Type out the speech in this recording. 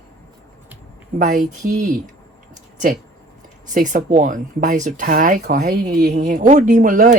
ใบที่ 7 Six of Wands ใบสุดท้ายขอให้ดีเฮงๆ โอ้ ดีหมดเลย